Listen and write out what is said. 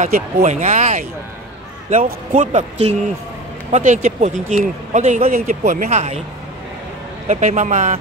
เจ็บป่วยง่าย แล้วพูดแบบจริงเพราะตัวเองเจ็บป่วยจริงๆเพราะตัวเองก็ยังเจ็บป่วยไม่หาย ไปไปมามา